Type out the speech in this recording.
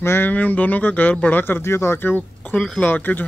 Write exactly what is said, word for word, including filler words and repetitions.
मैंने उन दोनों का घर बड़ा कर दिया ताकि वो खुल खिला के जो।